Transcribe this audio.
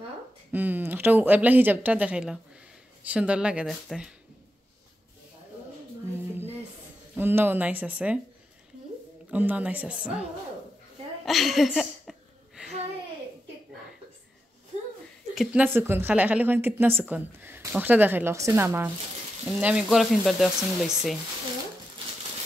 একটা এবলা হিজাবটা দেখাইল, সুন্দর লাগে দেখতে। অন্য নাইস আছে, অন্য নাইস আছে। কিতনা সুকুন, খালি খালি এখন কিতনা সুকুন। ওটা দেখাইল অক্সিন আমার এমনি আমি গরফিন বার অক্সিন লইছি।